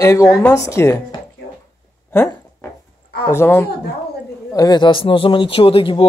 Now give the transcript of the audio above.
Ev olmaz ki. Gerek yok. He? O zaman Aa, iki oda olabilir. Evet, aslında o zaman iki oda gibi.